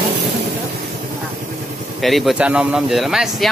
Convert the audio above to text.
Dari bocah nom-nom jajal. Mas, yang